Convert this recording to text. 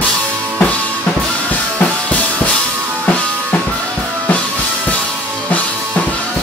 (no speech)